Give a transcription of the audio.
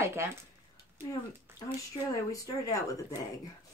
Like it. Yeah, Australia, we started out with a bang.